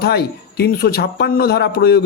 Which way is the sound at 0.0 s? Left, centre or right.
Left.